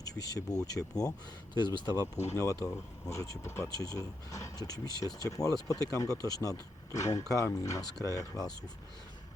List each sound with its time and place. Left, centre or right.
0.0 s speech: left
1.5 s speech: left
2.3 s speech: left
3.7 s speech: left